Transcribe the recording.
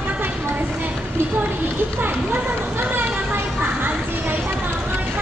中にもですね、一人一体皆さんの名前が入った半紙がいたと思います。